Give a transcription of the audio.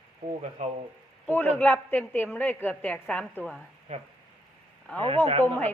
ปูกับเขา ปูลึกลับเต็มๆเลยเกือบแตกสามตัว ครับ เอาวงกลมให้